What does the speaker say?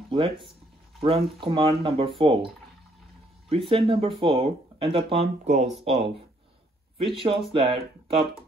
Let's run command number 4. We send number 4 and the pump goes off, which shows that the